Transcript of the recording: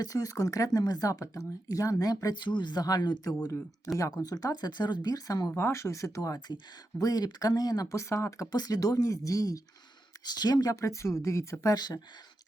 Працюю з конкретними запитами. Я не працюю з загальною теорією. Моя консультація – це розбір саме вашої ситуації. Виріб, тканина, посадка, послідовність дій. З чим я працюю? Дивіться, перше,